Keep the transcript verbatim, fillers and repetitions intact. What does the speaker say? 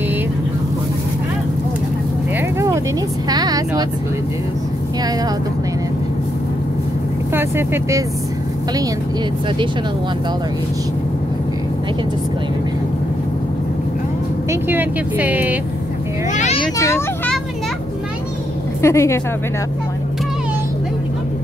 There you go. Denise has. What's You know how to clean this? Yeah, I know how to clean it. Because if it is cleaned, it's additional one dollar each. Okay. I can just clean it. Thank you and keep safe. There you go. You too. Now we have enough money. You have enough money. Hey.